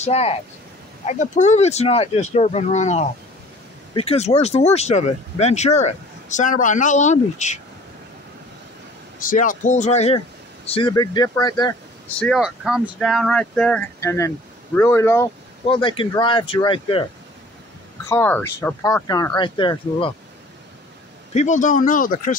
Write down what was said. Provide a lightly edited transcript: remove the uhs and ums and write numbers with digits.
Sags. I can prove it's not just urban runoff. Because where's the worst of it? Ventura, Santa Barbara, not Long Beach. See how it pulls right here? See the big dip right there? See how it comes down right there and then really low? Well, they can drive to right there. Cars are parked on it right there to look. People don't know the Chris.